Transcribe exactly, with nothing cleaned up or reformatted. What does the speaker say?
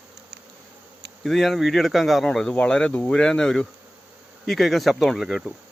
ഇത് ഞാൻ വീഡിയോ എടുക്കാൻ കാരണമുണ്ടോ, ഇത് വളരെ ദൂരെ ഒരു ഈ കേൾക്കുന്ന ശബ്ദമുണ്ടല്ലോ, കേട്ടു.